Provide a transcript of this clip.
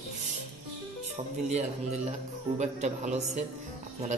সব মিলিয়ে আলহামদুলিল্লাহ খুব একটা ভালো সেট। আপনারা।